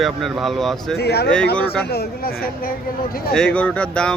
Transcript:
আপনার ভালো আছে। এই গরুটা, এই গরুটার দাম।